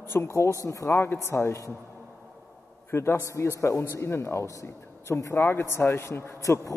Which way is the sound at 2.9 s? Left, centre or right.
Left.